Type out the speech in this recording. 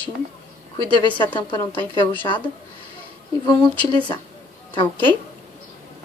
Cuida ver se a tampa não tá enferrujada. E vão utilizar, tá ok?